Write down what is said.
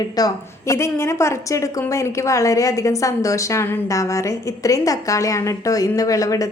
കേട്ടോ. ഇതിങ്ങനെ പറിച്ചെടുക്കുമ്പോൾ എനിക്ക് വളരെയധികം സന്തോഷമാണ് ഉണ്ടാവാറ്. ഇത്രയും തക്കാളിയാണ് കേട്ടോ ഇന്ന് വിളവെടുത്തത്.